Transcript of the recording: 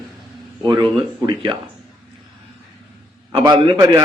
ഓരോന്ന് കുടിക്കുക. അപ്പൊ അതിന് പരിഹാരം.